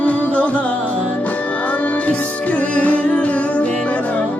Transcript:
Dolan püsküllü belam.